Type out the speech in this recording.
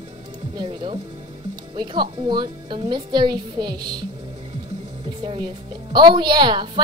There we go. We caught one, a mystery fish. Mysterious fish. Oh yeah!